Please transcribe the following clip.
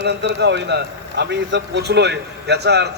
नंतर का होईना आम्ही इथं पोचलोय, याचा अर्थ.